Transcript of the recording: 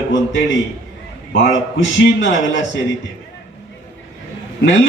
ಅಂತೇಳಿ ಬಹಳ ಖುಷಿಯಿಂದ ನಾವೆಲ್ಲ ಸೇರಿದ್ದೇವೆ.